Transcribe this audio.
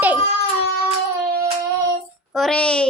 ఒరే.